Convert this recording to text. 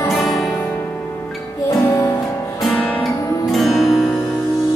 Yeah.